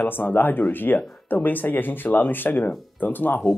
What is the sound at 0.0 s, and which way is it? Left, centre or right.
Speech, left.